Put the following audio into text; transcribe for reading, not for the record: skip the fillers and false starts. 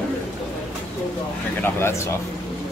Drink enough of that stuff.